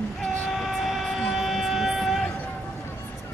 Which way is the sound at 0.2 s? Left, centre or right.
Centre.